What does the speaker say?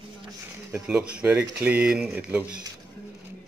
It looks very clean. It looks.